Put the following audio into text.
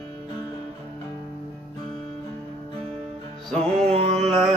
Someone like.